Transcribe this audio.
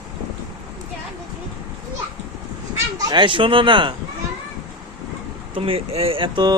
এই শোনো না, তুমি এত।